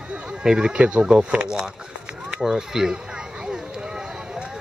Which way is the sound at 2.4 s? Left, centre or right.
Centre.